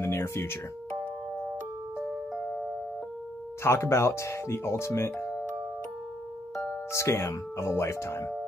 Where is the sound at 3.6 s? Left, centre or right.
Left.